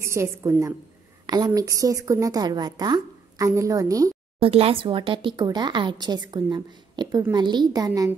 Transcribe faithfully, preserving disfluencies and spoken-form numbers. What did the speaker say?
చేసుకుందాం. అలా మిక్స్ చేసుకున్న తర్వాత అందులోనే ఒక గ్లాస్ వాటర్ని కూడా యాడ్ చేసుకుందాం. ఇప్పుడు మళ్ళీ దాన్ని.